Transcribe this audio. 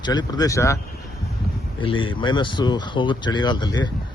ಚಳಿ ಪ್ರದೇಶ ಇಲ್ಲಿ, ಮೈನಸ್ಸು ಹೋಗುತ್ತೆ ಚಳಿಗಾಲದಲ್ಲಿ.